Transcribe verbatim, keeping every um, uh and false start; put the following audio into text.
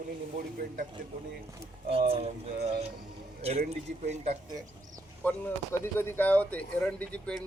कोणी निंबोडी पेंड टाकते, कोणी अं, अं, एरंडीची पेंड टाकते. पण कधी कधी काय होते, एरंडीची पेंड.